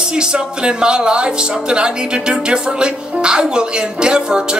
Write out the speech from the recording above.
See something in my life, something I need to do differently, I will endeavor to.